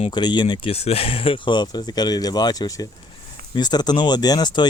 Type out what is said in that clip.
України якийсь хлопець, каже, не бачив ще. Він стартанув 11.